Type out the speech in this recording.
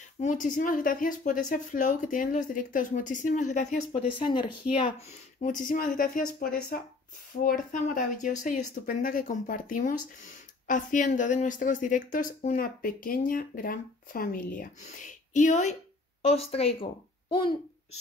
Muchísimas gracias por ese flow que tienen los directos, muchísimas gracias por esa energía, muchísimas gracias por esa fuerza maravillosa y estupenda que compartimos haciendo de nuestros directos una pequeña gran familia. Y hoy os traigo un